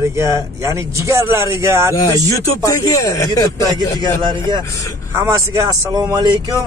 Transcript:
Ya'ni jigarlariga, YouTube'dagi. YouTube'dagi jigarlariga hammasiga assalomu alaykum.